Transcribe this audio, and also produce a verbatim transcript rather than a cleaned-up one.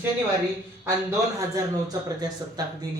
शनिवारी आणि दोन हजार नऊचा प्रजासत्ताक दिन.